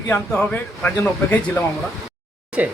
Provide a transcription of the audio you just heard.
কি আনতে হবে তার জন্য অপেক্ষায় ছিলাম আমরা।